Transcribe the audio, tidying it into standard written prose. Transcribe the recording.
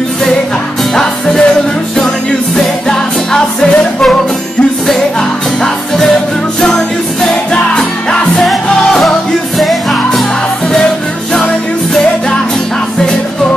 You say I said revolution and you say die. I said oh, you say I said revolution and you say die. I said oh, you say I said revolution and you say die. I said oh.